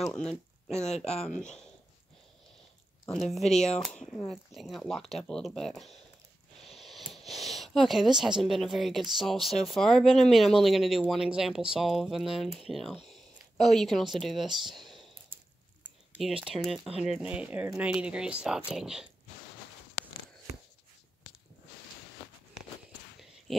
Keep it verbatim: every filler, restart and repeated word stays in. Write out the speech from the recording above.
Out in the, in the, um, on the video. I think that locked up a little bit. Okay, this hasn't been a very good solve so far, but I mean, I'm only gonna do one example solve, and then, you know. Oh, you can also do this. You just turn it a hundred and eight or ninety degrees. Oh, dang.